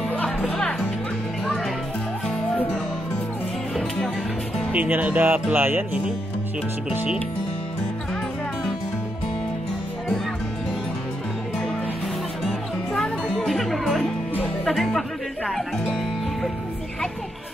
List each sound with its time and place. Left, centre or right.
4.7 s speech: right
13.0 s music: centre
14.7 s music: centre